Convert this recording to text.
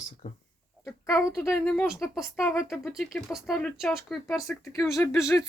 Так каву туди й не можна поставити, бо тільки поставлю чашку, і персик таки вже біжить.